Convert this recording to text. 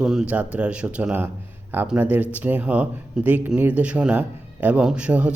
যাত্রার সূচনা। আপনাদের স্নেহ, দিক নির্দেশনা এবং সহযোগিতা।